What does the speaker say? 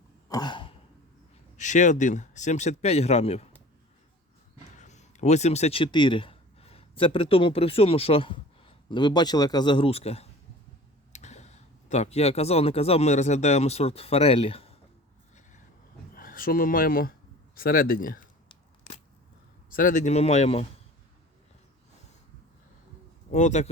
Ще один 75 грамів. 84. Це при тому, при всьому, що ви бачили, яка загрузка. Так, я казав, не казав, ми розглядаємо сорт Форелі. Що ми маємо всередині? Всередині ми маємо отак.